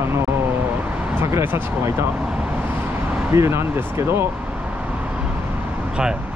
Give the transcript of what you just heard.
桜井幸子がいたビルなんですけど、はい。